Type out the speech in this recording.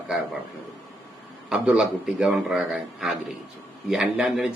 സർക്കാർ പറഞ്ഞത്. അബ്ദുള്ളക്കുട്ടി ഗവർണറാകാൻ ആഗ്രഹിച്ചു. ഈ അറ്റ്ലാന്റിക്.